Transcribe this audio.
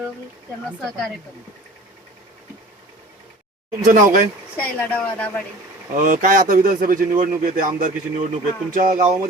त्यांना सहकार्य करू. तुमचं नाव काय? शैला डवळा दाभाडे. काय आता विधानसभेची निवडणूक येते, आमदारकीची निवडणूक आहे, तुमच्या गावामध्ये?